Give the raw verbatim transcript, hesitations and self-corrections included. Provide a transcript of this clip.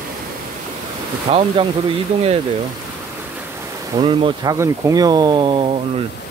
다음 장소로 이동해야 돼요. 오늘 뭐 작은 공연을.